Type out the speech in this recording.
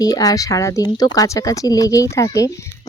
আর সারাদিন তো কাছাকাছি লেগেই থাকে।